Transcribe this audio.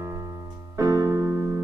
(no speech)